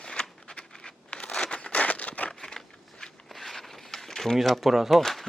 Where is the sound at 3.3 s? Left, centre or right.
Centre.